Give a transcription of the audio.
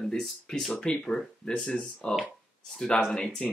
This piece of paper, this is, oh, it's 2018.